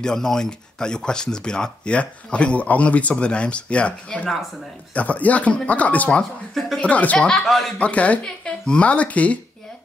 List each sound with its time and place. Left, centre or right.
0.0 s speech: centre
7.2 s speech: centre
7.8 s speech: centre